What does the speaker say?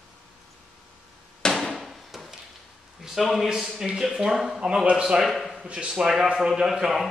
I'm selling these in kit form on my website, which is swagoffroad.com.